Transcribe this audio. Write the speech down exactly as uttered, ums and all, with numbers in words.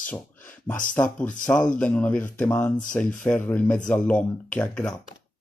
Ma sta pur salda e non aver temanza il ferro il mezzo all'om che aggrappa.